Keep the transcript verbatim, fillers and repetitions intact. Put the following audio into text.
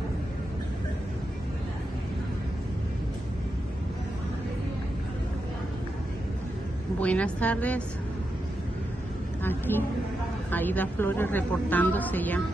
Buenas tardes. Aquí Aida Flores reportándose ya.